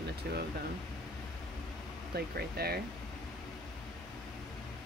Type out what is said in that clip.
The two of them. Like right there.